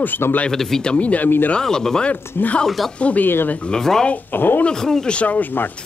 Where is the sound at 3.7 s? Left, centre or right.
Centre.